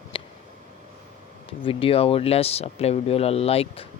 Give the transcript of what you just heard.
Video आवडल्यास आपल्या व्हिडिओला लाईक.